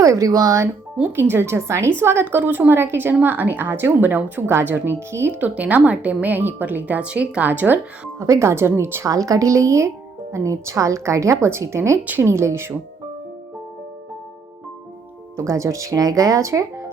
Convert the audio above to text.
Everyone, હું કિંજલ જસાણી સ્વાગત કરું છું મારા કિચનમાં અને આજે હું બનાવું છું ગાજરની ખીર. તો તેના માટે મેં અહીં પર લીધા છે ગાજર. હવે ગાજરની છાલ કાઢી લઈએ અને છાલ કાઢ્યા પછી તેને છીણી લઈશું. તો ગાજર છીણાઈ ગયા છે.